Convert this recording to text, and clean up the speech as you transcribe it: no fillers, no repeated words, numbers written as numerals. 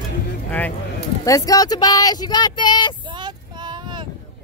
All right. Let's go, Tobias. You got this.